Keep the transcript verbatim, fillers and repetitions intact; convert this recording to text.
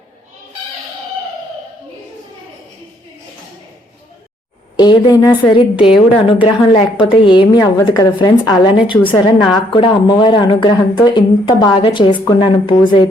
ఏదైనా సరే దేవుడు అనుగ్రహం లేకపోతే ఏమీ అవ్వదు కదా ఫ్రెండ్స్. అలానే చూసారా, నాకు కూడా అమ్మవారి అనుగ్రహంతో ఇంత బాగా చేసుకున్నాను పూజ.